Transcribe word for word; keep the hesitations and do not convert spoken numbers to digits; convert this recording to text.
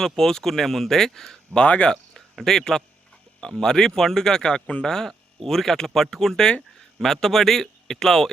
పోసుకునే ముందే బాగా అంటే ఇట్లా మరీ పండుగ కాకుండా ఊరికి అట్లా పట్టుకుంటే మెత్తబడి ఇట్లా.